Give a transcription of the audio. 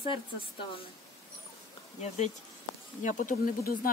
Серце стане. Я потім не буду знати.